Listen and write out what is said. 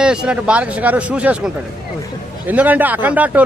వేసినట్టు బాలకృష్ణ గారు షూస్ వేసుకుంటాడు. ఎందుకంటే అఖండ 2.